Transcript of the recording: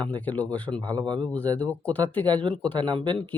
আপনাকে লোকেশন ভালোভাবে বুঝাই দেবো, কোথা থেকে আসবেন, কোথায় নামবেন, কি।